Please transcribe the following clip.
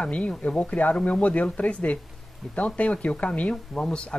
Caminho, eu vou criar o meu modelo 3D. Então tenho aqui o caminho, vamos